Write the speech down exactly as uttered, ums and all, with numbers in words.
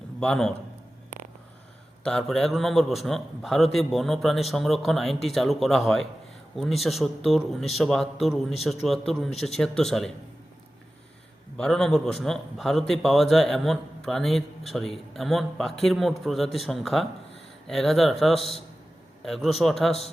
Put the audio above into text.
বানর। তারপরে এগারো নম্বর প্রশ্ন, ভারতে বন্যপ্রাণী সংরক্ষণ আইনটি চালু করা হয় উনিশশো সত্তর, উনিশশো বাহাত্তর, উনিশশো চুয়াত্তর, উনিশশো ছিয়াত্তর সালে। বারো নম্বর প্রশ্ন, ভারতে পাওয়া যায় এমন প্রাণীর সরি এমন পাখির মোট প্রজাতির সংখ্যা এক হাজার আঠাশ, এগারোশো আঠাশ।